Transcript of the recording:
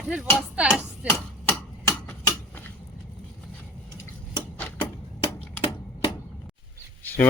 বস্তা আসছে। সীমা।